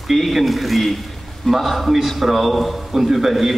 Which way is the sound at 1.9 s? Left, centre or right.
Centre.